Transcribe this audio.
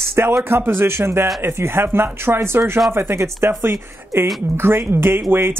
Stellar composition that if you have not tried Xerjoff, I think it's definitely a great gateway to